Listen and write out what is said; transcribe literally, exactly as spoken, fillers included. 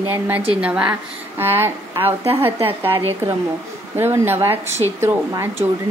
વિજ્ઞાનમાં જે નવા આવતા હતા કાર્યક્રમો, બરાબર, નવા ક્ષેત્રોમાં જોડણી.